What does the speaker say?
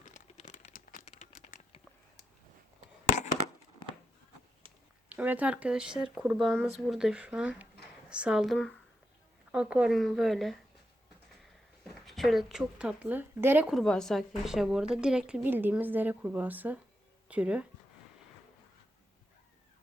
Evet arkadaşlar, kurbağamız burada şu an. Saldım. Akvaryumu böyle. Şöyle çok tatlı. Dere kurbağası arkadaşlar bu arada. Direkt bildiğimiz dere kurbağası türü.